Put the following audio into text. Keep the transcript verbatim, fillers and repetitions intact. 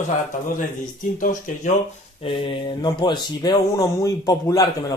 Adaptadores distintos que yo eh, no puedo, si veo uno muy popular que me lo